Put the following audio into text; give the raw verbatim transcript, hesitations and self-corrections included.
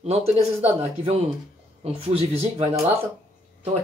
Não tem necessidade não. Aqui vem um, um fusívelzinho que vai na lata. Então